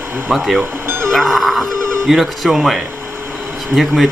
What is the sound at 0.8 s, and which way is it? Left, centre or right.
Music, right.